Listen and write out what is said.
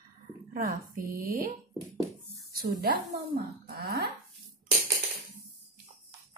Raffi sudah memakan.